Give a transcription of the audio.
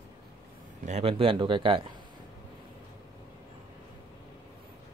เดี๋ยวให้เพื่อนๆดูใกล้ๆ